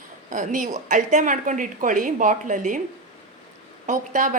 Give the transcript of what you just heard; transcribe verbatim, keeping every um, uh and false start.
ನೀವು ಅಳತೆ ಮಾಡ್ಕೊಂಡು ಇಟ್ಕೊಳ್ಳಿ ಬಾಟ್ಲಲ್ಲಿ. ಹೋಗ್ತಾ.